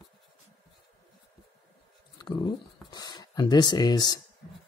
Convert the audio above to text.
And this is